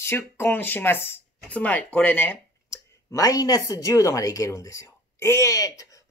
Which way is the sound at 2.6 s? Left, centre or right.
Left.